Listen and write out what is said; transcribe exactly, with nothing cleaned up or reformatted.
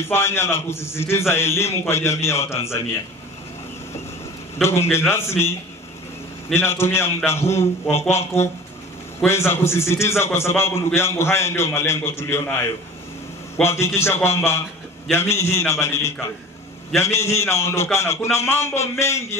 Fanya la kusisitiza elimu kwa jamii ya Watanzania. Ndugu mgeni rasmi, ninatumia muda huu wa kwako kuweza kusisitiza, kwa sababu ndugu yangu, haya ndiyo malengo tulionayo, kuhakikisha kwamba jamii hii inabadilika, jamii hii inaondokana. Kuna mambo mengi.